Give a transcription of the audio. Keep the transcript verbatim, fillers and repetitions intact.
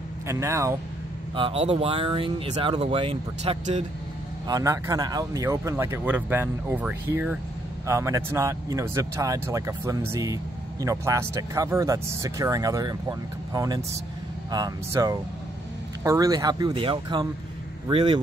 And now uh, all the wiring is out of the way and protected, uh, not kinda out in the open like it would have been over here. Um, and it's not, you know, zip tied to like a flimsy, you know, plastic cover that's securing other important components. Um, so we're really happy with the outcome. Really